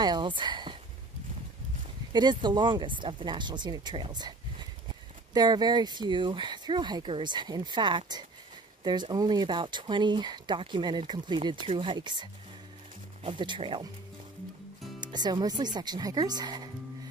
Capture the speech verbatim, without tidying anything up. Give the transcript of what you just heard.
Miles. It is the longest of the National Scenic Trails. There are very few through hikers. In fact, there's only about twenty documented completed through hikes of the trail. So mostly section hikers.